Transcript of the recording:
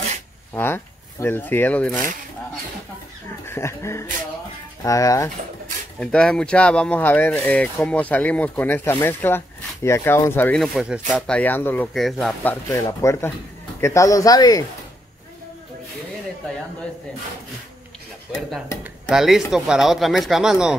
Ah, del cielo de una vez. Ajá. Entonces, muchachos, vamos a ver cómo salimos con esta mezcla. Y acá don Sabino pues está tallando lo que es la parte de la puerta. ¿Qué tal, don Sabi? ¿Por qué viene tallando la puerta? ¿Está listo para otra mezcla más, no?